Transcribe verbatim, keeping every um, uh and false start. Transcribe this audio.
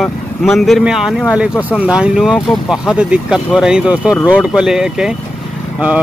मंदिर में आने वाले को श्रद्धालुओं को बहुत दिक्कत हो रही दोस्तों रोड को लेके।